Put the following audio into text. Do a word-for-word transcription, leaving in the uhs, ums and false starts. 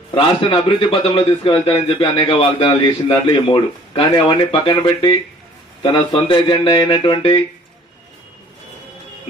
రాష్ట్రాన్ని అభివృద్ధి పథంలో తీసుకువెళ్తానని చెప్పి అనేక వాగ్దానాలు చేసిన దాంట్లో ఈ మూడు. కానీ అవన్నీ పక్కన పెట్టి తన సొంత ఎజెండా అయినటువంటి.